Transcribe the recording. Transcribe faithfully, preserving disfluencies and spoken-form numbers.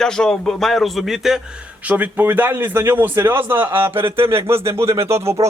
Що має розуміти, що відповідальність на ньому серйозна, а перед тим, як ми з ним будемо тот вопрос.